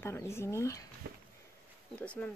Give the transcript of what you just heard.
Taruh di sini untuk sementara.